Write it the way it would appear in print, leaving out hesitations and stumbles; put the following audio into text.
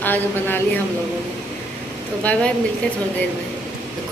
आज बना ली हम लोगों ने। तो बाय बाय, मिलते हैं थोड़ी देर में।